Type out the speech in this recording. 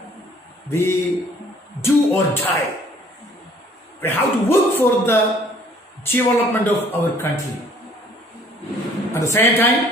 We do or die. We have to work for the development of our country. At the same time,